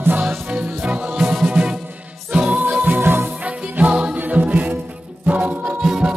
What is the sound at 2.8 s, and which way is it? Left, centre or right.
Music, right.